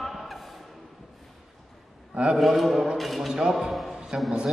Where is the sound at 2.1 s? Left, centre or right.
Right.